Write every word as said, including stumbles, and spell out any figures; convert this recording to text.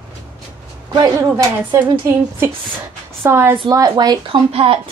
Great little van, seventeen six size, lightweight, compact.